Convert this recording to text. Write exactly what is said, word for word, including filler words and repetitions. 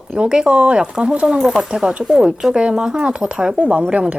여기가 약간 허전한 것 같아가지고 이쪽에만 하나 더 달고 마무리하면 될